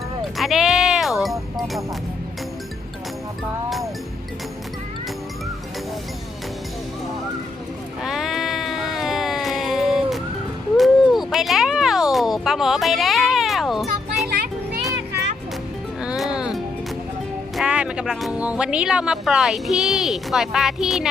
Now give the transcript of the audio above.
อเดล ไป อู้ไปแล้วปลาหมอไปแล้ว ต่อไปไลฟ์คุณแม่ครับ ได้มันกำลังงงๆวันนี้เรามาปล่อยปลาที่